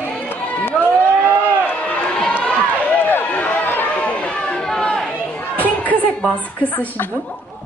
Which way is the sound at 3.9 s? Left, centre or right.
Centre.